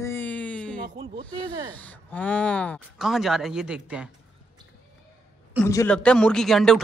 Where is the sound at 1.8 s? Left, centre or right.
Centre.